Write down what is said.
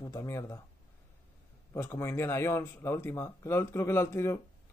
Puta mierda. Pues como Indiana Jones, la última. Creo que la anterior.